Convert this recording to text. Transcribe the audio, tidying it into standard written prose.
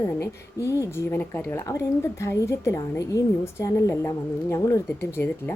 തന്നെ ഈ ജീവനക്കാരികൾ അവരെന്ത് ധൈര്യത്തിലാണ് ഈ ന്യൂസ് ചാനലിലെല്ലാം വന്ന് ഞങ്ങളൊരു തെറ്റും ചെയ്തിട്ടില്ല.